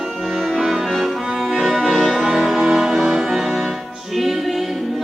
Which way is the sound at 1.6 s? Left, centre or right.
Centre.